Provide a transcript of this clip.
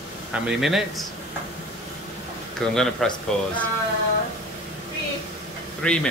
How many minutes? Because I'm going to press pause. 3. 3 minutes.